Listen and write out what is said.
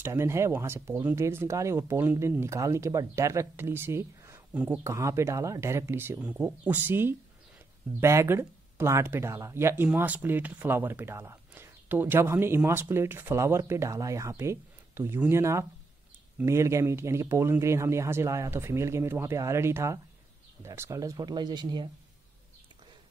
स्टेमन है वहाँ से पोलन ग्रेन्स निकाले और पोलन ग्रेन निकालने के बाद डायरेक्टली से उनको कहाँ पे डाला, डायरेक्टली से उनको उसी बैग्ड प्लांट पे डाला या इमास्कुलेटेड फ्लावर पे डाला। तो जब हमने इमास्कुलेटेड फ्लावर पे डाला यहाँ पे, तो union of male gamete यानी कि पोलन ग्रेन हमने यहाँ से लाया, तो फीमेल गैमीट वहाँ पे ऑलरेडी था, that's called as fertilization here.